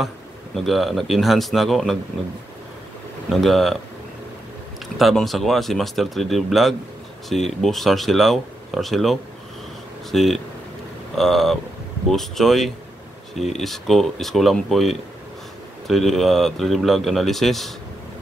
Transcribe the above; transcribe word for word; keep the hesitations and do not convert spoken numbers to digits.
Nag uh, nag-enhance na ako, nag nag nag uh, tabang sa kuha si Master three D Vlog, si Boss Sarcilao, Sarcelo, si uh, Boss Choi, si Isko Isko Lampoy three D, uh, three D Vlog Analysis.